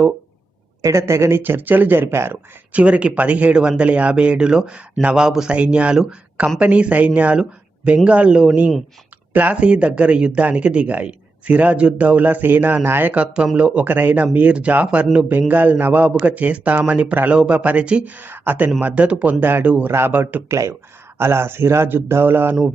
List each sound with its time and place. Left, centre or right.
0.8 s speech: right
1.4 s speech: right
2.7 s speech: centre
20.5 s speech: right